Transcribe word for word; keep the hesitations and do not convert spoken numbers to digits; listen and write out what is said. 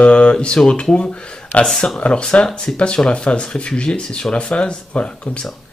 Il se retrouve à cinq. Alors ça, c'est pas sur la phase réfugié, c'est sur la phase, voilà, comme ça.